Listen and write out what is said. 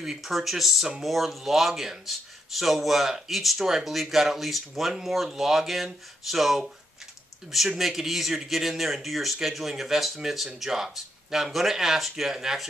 We purchased some more logins. So each store, I believe, got at least one more login. So it should make it easier to get in there and do your scheduling of estimates and jobs. Now I'm going to ask you, and actually